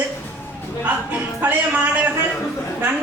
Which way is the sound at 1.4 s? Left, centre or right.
Right.